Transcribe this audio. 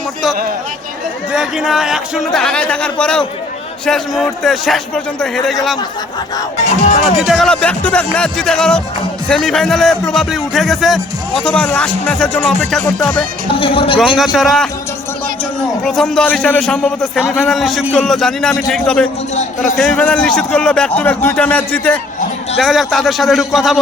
সমর্থক, যে কিনা 1-0-তে আগায় থাকার পরেও শেষ মুহূর্তে শেষ পর্যন্ত হেরে গেলাম। তারা জিতে গেল, back to back match জিতে গেল। সেমিফাইনালে প্রবাবলি উঠে গেছে, অথবা লাস্ট ম্যাচের জন্য অপেক্ষা করতে হবে। গঙ্গাচড়া প্রথম দল হিসাবে সম্ভবত সেমিফাইনাল নিশ্চিত করলো, জানি না আমি ঠিক, তবে তারা সেমিফাইনাল নিশ্চিত করলো back to back দুইটা ম্যাচ জিতে। দেখা যাক তাদের সাথে একটু কথা।